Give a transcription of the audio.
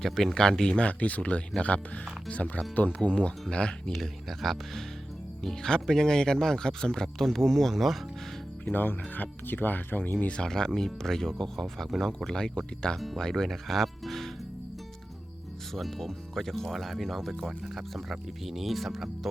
จะเป็นการดีมากที่สุดเลยนะครับสำหรับต้นผู้ม่วงนะนี่เลยนะครับ นี่ครับเป็นยังไงกันบ้างครับสำหรับต้นผู้ม่วงเนาะ พี่น้องนะครับ คิดว่าช่องนี้มีสาระมีประโยชน์ก็ขอฝากพี่น้องกดไลค์กดติดตามไว้ด้วยนะครับ ส่วนผมก็จะขอลาพี่น้องไปก่อนนะครับสำหรับ EP นี้สำหรับต้น